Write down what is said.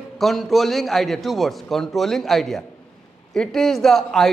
Controlling idea, two words, controlling idea. It is the